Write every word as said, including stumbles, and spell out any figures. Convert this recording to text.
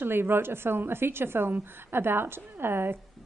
Wrote a film, a feature film about a